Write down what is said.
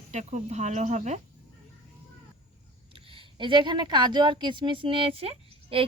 এটা খুব ভালো হবে। এই যে এখানে কাজু আর কিশমিশ নিয়েছি, এই।